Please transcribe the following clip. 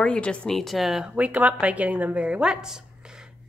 You just need to wake them up by getting them very wet.